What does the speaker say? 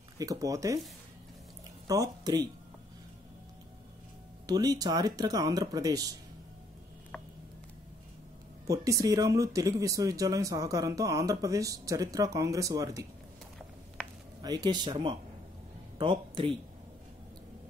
ఇకపోతే టాప్ 3 తొలి చారిత్రక ఆంధ్రప్రదేశ్ పొట్టి శ్రీరాములు తెలుగు విశ్వవిద్యాలయం సహకారంతో ఆంధ్రప్రదేశ్ చరిత్ర కాంగ్రెస్ వారిది. IK Sharma top 3.